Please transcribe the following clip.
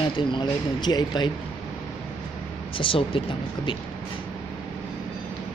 Natin mga light ng GI5 sa soffit ng kabit.